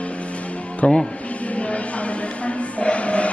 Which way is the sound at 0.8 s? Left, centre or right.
Left.